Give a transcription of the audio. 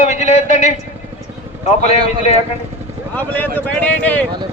విజిలేద్దండి, లోపల ఏం విజిలేయకండి.